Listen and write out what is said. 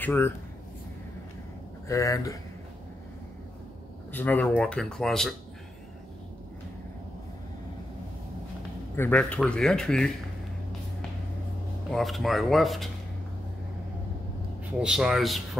And there's another walk-in closet. Getting back toward the entry, off to my left, full-size.